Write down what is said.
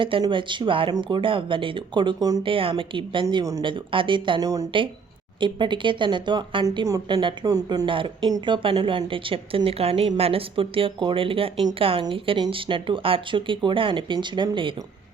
తను వచ్చి వారం కూడా అవ్వలేదు. కొడుకు ఉంటే ఆమెకి ఇబ్బంది ఉండదు. అదే తను ఉంటే ఇప్పటికే తనతో అంటి ముట్టనట్లు ఉంటున్నారు. ఇంట్లో పనులు అంటే చెప్తుంది కానీ మనస్ఫూర్తిగా కోడలిగా ఇంకా అంగీకరించినట్టు అర్చుకి కూడా అనిపించడం లేదు.